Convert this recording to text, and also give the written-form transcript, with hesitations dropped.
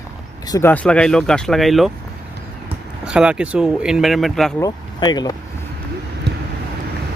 কিছু গাছ লাগাইলো, খেলার কিছু এনভায়রনমেন্ট রাখলো, হয়ে গেল।